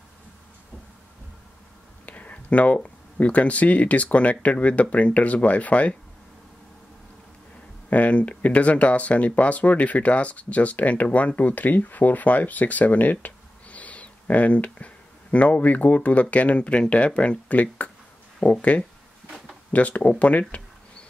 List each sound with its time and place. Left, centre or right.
2.0 s speech: left
7.9 s speech: left
19.2 s a sound: centre
19.7 s speech: left